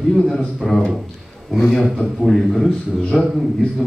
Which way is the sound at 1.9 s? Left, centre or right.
Centre.